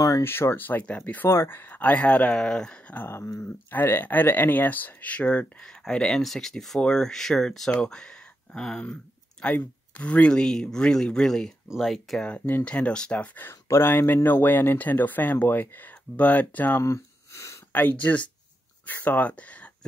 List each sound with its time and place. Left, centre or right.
0.2 s speech: left; by 2.8 s centre
2.9 s a sound: left
3.7 s speech: left; by 8.8 s centre
8.8 s speech: centre
12.3 s speech: left
13.5 s speech: left
16.8 s a sound: left
17.7 s speech: left